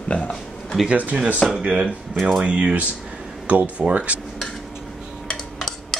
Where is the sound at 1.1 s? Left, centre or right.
Right.